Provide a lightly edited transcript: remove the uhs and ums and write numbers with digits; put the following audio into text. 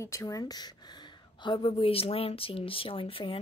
2-inch Harbor Breeze Lansing ceiling fan.